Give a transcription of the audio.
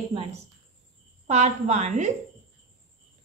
Statements. Part 1.